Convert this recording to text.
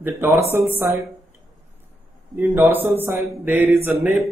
The dorsal side. In dorsal side there is a nape.